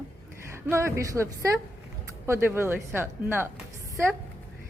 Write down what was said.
Ми обійшли все, подивилися на все.